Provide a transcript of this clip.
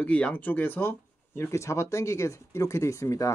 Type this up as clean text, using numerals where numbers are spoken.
여기 양쪽에서 이렇게 잡아 당기게 이렇게 돼 있습니다.